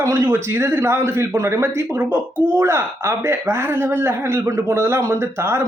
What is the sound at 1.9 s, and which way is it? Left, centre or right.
Speech, right.